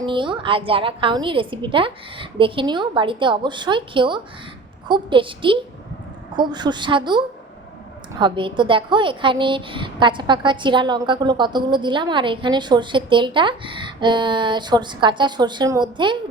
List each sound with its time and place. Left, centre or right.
0.0 s a woman's voice: centre